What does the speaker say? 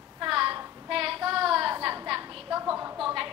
ค่ะแพรก็หลังจากนี้ก็คงโฟกัส